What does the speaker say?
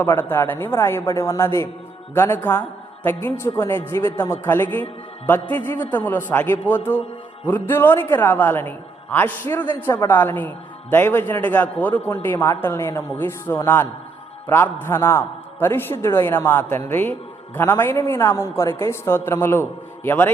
బడతాడని వ్రాయబడి ఉన్నది. గనుక తగ్గించుకునే జీవితము కలిగి భక్తి జీవితములో సాగిపోతూ వృద్ధిలోనికి రావాలని, ఆశీర్వదించబడాలని దైవజనుడిగా కోరుకుంటే ఈ మాటలు నేను ముగిస్తున్నాను. ప్రార్థన. పరిశుద్ధుడు అయిన మా తండ్రి, ఘనమైన మీ నామం కొరకై స్తోత్రములు. ఎవరై